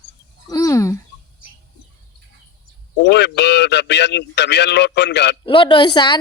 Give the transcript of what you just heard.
โอ้ย เบอร์ทะเบียนรถเพิ่นก็ รถโดยสาร